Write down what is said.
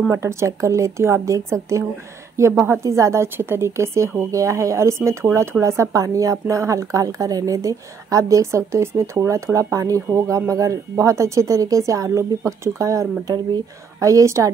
मटर चेक कर लेती हूँ। आप देख सकते हो ये बहुत ही ज़्यादा अच्छे तरीके से हो गया है और इसमें थोड़ा थोड़ा सा पानी अपना हल्का हल्का रहने दें। आप देख सकते हो इसमें थोड़ा थोड़ा पानी होगा, मगर बहुत अच्छे तरीके से आलू भी पक चुका है और मटर भी। और ये स्टार्ट।